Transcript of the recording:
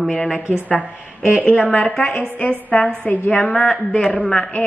Miren, aquí está. La marca es esta, se llama Dermae.